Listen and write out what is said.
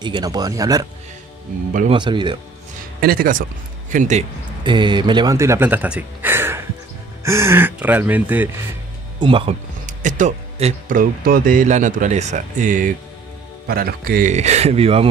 Y que no puedo ni hablar, volvemos al video. En este caso, gente, me levanto y la planta está así. Realmente un bajón. Esto es producto de la naturaleza. Para los que vivamos